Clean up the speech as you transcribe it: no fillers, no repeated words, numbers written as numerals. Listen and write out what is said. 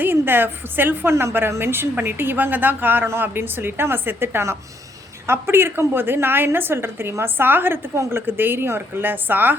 இந்த செல்ஃபோன் நம்பரை மென்ஷன் பண்ணிவிட்டு இவங்க தான் காரணம் அப்படின்னு சொல்லிட்டு அவன் செத்துட்டானான். அப்படி இருக்கும்போது நான் என்ன சொல்கிறேன் தெரியுமா? சாகிறதுக்கு உங்களுக்கு தைரியம் இருக்குல்ல, சாக.